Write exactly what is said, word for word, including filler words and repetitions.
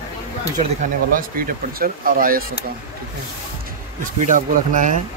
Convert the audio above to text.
Feature दिखाने वाला हूँ, स्पीड, अपर्चर और I S O का, ठीक है। स्पीड आपको रखना है।